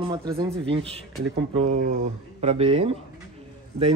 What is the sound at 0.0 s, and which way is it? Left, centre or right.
Speech, centre.